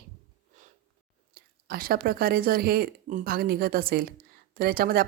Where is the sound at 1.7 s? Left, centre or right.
Right.